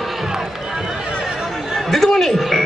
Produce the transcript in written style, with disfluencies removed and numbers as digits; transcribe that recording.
দিদিমণি।